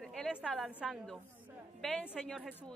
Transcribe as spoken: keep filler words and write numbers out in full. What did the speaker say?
Él está danzando. Ven, Señor Jesús.